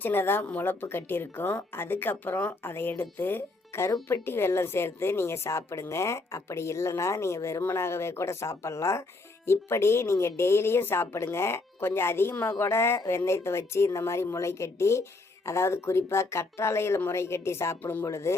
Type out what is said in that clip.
சின்னதாக முளைப்பு கட்டியிருக்கும். அதுக்கப்புறம் அதை எடுத்து கருப்பட்டி வெல்லம் சேர்த்து நீங்கள் சாப்பிடுங்க. அப்படி இல்லைன்னா நீங்கள் வெறுமனாகவே கூட சாப்பிட்லாம். இப்படி நீங்கள் டெய்லியும் சாப்பிடுங்க. கொஞ்சம் அதிகமாக கூட வெந்தயத்தை வச்சு இந்த மாதிரி முளை கட்டி, அதாவது குறிப்பாக கற்றாழையில் முறை கட்டி சாப்பிடும் பொழுது.